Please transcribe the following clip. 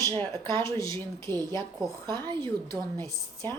Кажуть жінки, я кохаю до нестями.